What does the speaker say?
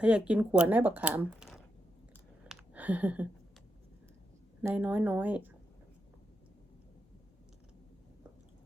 ถ้าอยากกินขั่วในบักขาม ในน้อยๆ